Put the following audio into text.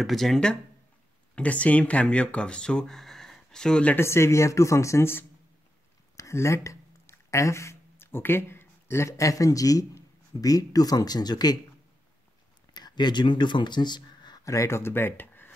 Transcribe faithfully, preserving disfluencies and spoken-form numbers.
Represent the same family of curves. So so let us say we have two functions. Let f, okay, let f and g be two functions. Okay, we are assuming two functions right off the bat.